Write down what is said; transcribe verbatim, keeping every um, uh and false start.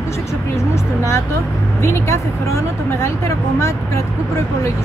Εξοπλισμούς του ΝΑΤΟ δίνει κάθε χρόνο το μεγαλύτερο κομμάτι του κρατικού προϋπολογισμού.